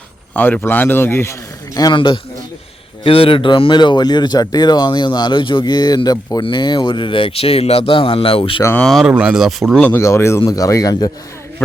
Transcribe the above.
ആ ഒരു പ്ലാന്റ് നോക്കി എങ്ങനെയുണ്ട്? ഇതൊരു ഡ്രമ്മിലോ വലിയൊരു ചട്ടിയിലോ ആണെങ്കിൽ ഒന്ന് ആലോചിച്ച് നോക്കി. എന്റെ പൊന്നെ, ഒരു രക്ഷയില്ലാത്ത നല്ല ഉഷാറ് പ്ലാന്റ്. ഇതാ ഫുള്ളൊന്ന് കവർ ചെയ്തൊന്ന് കറങ്ങി കാണിച്ച.